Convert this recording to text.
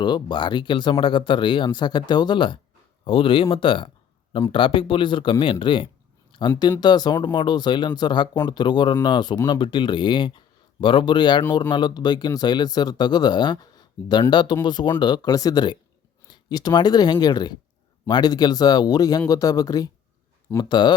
ಭಾರಿ ಕೆಲಸ ಮಾಡಕತ್ತಾರ ರೀ ಅನ್ಸಾಕತ್ತೆ, ಹೌದಲ್ಲ? ಹೌದ್ರಿ, ಮತ್ತು ನಮ್ಮ ಟ್ರಾಫಿಕ್ ಪೊಲೀಸರು ಕಮ್ಮಿ ಏನು ರೀ? ಅಂತಿಂಥ ಸೌಂಡ್ ಮಾಡು ಸೈಲೆನ್ಸರ್ ಹಾಕ್ಕೊಂಡು ತಿರುಗೋರನ್ನು ಸುಮ್ಮನೆ ಬಿಟ್ಟಿಲ್ಲ ರೀ. ಬರೋಬ್ಬರಿ 240 ಬೈಕಿನ ಸೈಲೆನ್ಸರ್ ತೆಗೆದು ದಂಡ ತುಂಬಿಸ್ಕೊಂಡು ಕಳಿಸಿದ್ರಿ. ಇಷ್ಟು ಮಾಡಿದ್ರೆ ಹೆಂಗೆ ಹೇಳ್ರಿ? ಮಾಡಿದ ಕೆಲಸ ಊರಿಗೆ ಹೆಂಗೆ ಗೊತ್ತಾಗ್ಬೇಕು ರೀ? ಮತ್ತು.